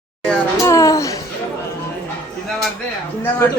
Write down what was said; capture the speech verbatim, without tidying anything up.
కింద పడితే.